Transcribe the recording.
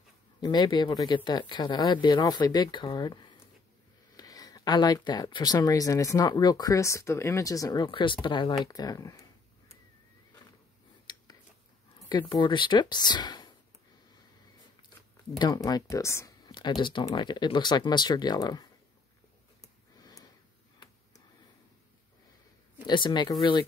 You may be able to get that cut out. That'd be an awfully big card. I like that for some reason. It's not real crisp. The image isn't real crisp, but I like that. Good border strips. Don't like this. I just don't like it. It looks like mustard yellow. This would make a really